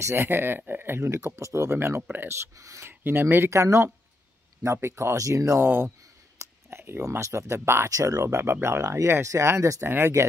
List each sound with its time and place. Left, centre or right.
0.1 s speech: right
2.6 s speech: right
2.9 s speech: right
3.4 s speech: right
5.1 s speech: right
5.6 s speech: right
6.3 s a sound: right
7.0 s speech: right
7.9 s speech: right
8.4 s speech: right
9.0 s speech: right
9.8 s speech: right